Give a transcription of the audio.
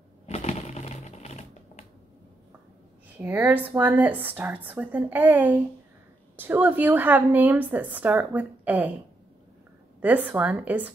Here's one that starts with an A. Two of you have names that start with A. This one is